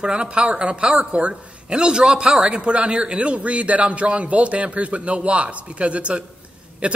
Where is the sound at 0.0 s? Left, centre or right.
Centre.